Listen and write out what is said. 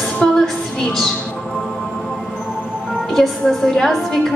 Спалах свіч, ясна зоря з вікна.